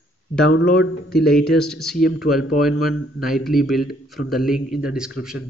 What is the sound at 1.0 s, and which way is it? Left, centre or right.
Speech, centre.